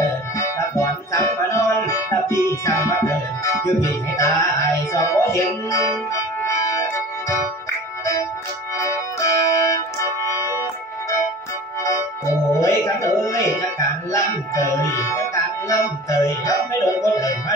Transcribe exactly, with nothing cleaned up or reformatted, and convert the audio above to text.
ละก่อนสั่งมานอนละพี่สั่งมาเกิดอยู่พี่ให้ตาไอ้สองบ่เห็น โอ้ยขันเอ้ยจักการล่ำเตยจักการล่ำเตยล่ำไม่โดนคนเอิญมา